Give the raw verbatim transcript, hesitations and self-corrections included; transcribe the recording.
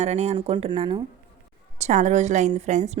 అనుకుంటున్నాను. చాలా రోజులు అయింది ఫ్రెండ్స్.